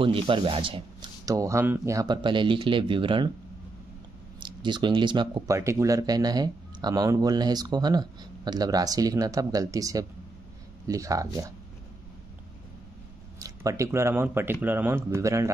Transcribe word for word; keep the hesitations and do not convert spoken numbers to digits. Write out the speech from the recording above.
पूंजी पर ब्याज है। तो हम यहाँ पर पहले लिख ले विवरण, जिसको इंग्लिश में आपको पर्टिकुलर कहना है, अमाउंट बोलना है इसको, है ना, मतलब राशि लिखना था, अब गलती से अब लिखा आ गया। Particular amount, particular amount, विवरण।